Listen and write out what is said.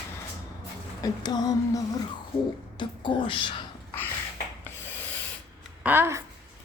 І там наверху також. А!